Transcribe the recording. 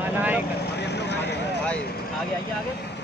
आगे आइए आगे।